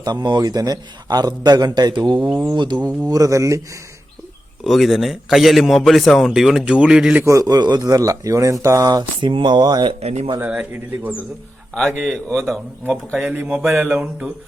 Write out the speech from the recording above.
ತಮ್ಮ ಹೋಗಿದ್ದಾನೆ, ಅರ್ಧ ಗಂಟೆ ಆಯ್ತು. ದೂರದಲ್ಲಿ ಹೋಗಿದ್ದಾನೆ. ಕೈಯಲ್ಲಿ ಮೊಬೈಲ್ ಸಹ ಉಂಟು. ಇವನು ಜೂಳಿ ಹಿಡಿಲಿಕ್ಕೆ ಹೋದದಲ್ಲ, ಇವನೆಂತ ಸಿಂಹವ ಅನಿಮಲ್ ಹಿಡಿಲಿಕ್ಕೆ ಹೋದದ್ದು. ಹಾಗೆ ಹೋದವನು. ಕೈಯಲ್ಲಿ ಮೊಬೈಲ್ ಎಲ್ಲ ಉಂಟು.